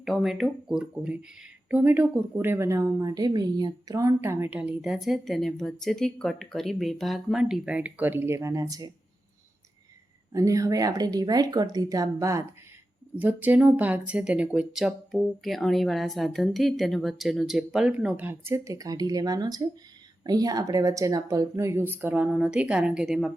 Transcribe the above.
Tomato Kurkure. Tomato Kurkure બનાવવા માટે મેં અહીંયા 3 ટામેટાં લીધા છે. તેને વચ્ચેથી કટ કરી બે ભાગમાં ડિવાઈડ કરી લેવાના છે. અને હવે આપણે ડિવાઈડ કરી દીધા બાદ વચ્ચેનો ભાગ છે તેને કોઈ ચપ્પુ કે અણીવાળા સાધનથી તેનો વચ્ચેનો જે પલ્પનો ભાગ છે તે કાઢી લેવાનો છે. અહીંયા આપણે વચ્ચેના પલ્પનો યુઝ કરવાનો નથી, કારણ કે તેમાં